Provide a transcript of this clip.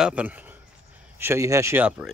Up and show you how she operates.